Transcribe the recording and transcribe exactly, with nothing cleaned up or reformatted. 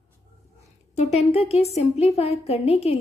तो टेन का case simplify करने के